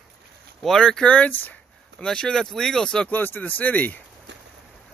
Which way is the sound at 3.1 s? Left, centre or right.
Left.